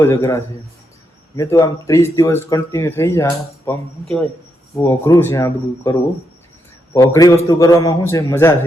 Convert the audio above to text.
જ અઘરા છે. મેં તો આમ 30 દિવસ કન્ટિન્યુ થઈ જાય, પણ શું કહેવાય, બહુ અઘરું છે આ બધું કરવું. પણ અઘરી વસ્તુ કરવામાં શું છે, મજા છે.